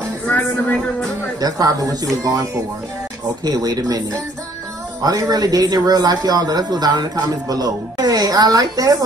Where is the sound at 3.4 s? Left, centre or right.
Right.